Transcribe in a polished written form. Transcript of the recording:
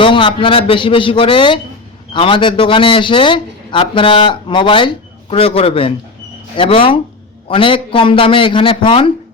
এবং আপনারা বেশি বেশি করে আমাদের দোকানে এসে আপনারা মোবাইল ক্রয় করবেন এবং অনেক কম দামে এখানে ফোন।